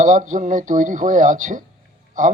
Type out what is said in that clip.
খেলার জন্য তৈরি হয়ে আছে।